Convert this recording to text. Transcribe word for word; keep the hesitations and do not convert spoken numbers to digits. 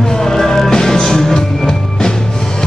One I need you.